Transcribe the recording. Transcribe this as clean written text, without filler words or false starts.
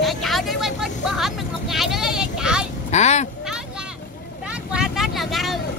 Trời đi quay phim bữa hổm được một ngày nữa vậy trời. Hả? Tết qua Tết là ra.